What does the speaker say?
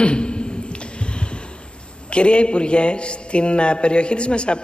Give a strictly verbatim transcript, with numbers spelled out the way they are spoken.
Κυρία Υπουργέ, στην περιοχή της Μεσαπής.